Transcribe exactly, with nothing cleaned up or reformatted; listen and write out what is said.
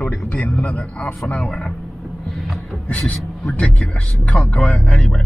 Thought it would be another half an hour. This is ridiculous. Can't go out anywhere.